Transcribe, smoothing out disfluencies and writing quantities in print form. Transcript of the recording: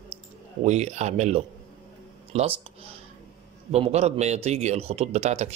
واعمل له لصق. بمجرد ما تيجي الخطوط بتاعتك.